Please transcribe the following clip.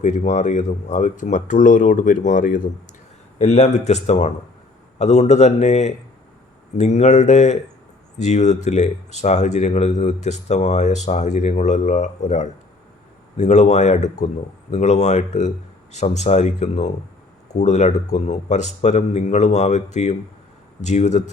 പെരുമാറിയതും ആ വ്യക്തി മറ്റുള്ളവരോട് പെരുമാറിയതും എല്ലാം വ്യത്യസ്തമാണ്. അതുകൊണ്ട് തന്നെ നിങ്ങളുടെ ജീവിതത്തിലെ സാഹചര്യങ്ങളിൽ നിന്ന് വ്യത്യസ്തമായ സാഹചര്യങ്ങളുള്ള ഒരാൾ നിങ്ങളുമായി അടുക്കുന്നു, നിങ്ങളുമായിട്ട് സംസാരിക്കുന്നു, കൂടുതൽ അടുക്കുന്നു. പരസ്പരം നിങ്ങളും ആ വ്യക്തിയും ജീവിതത്തിൽ.